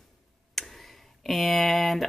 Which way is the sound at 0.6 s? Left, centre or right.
Centre.